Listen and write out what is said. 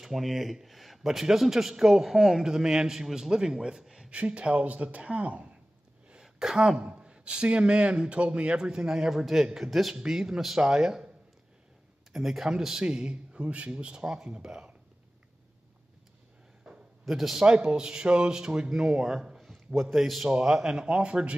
28. But she doesn't just go home to the man she was living with. She tells the town, "Come, see a man who told me everything I ever did. Could this be the Messiah?" And they come to see who she was talking about. The disciples chose to ignore what they saw and offered